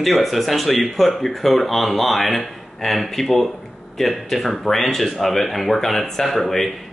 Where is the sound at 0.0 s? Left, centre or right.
Centre.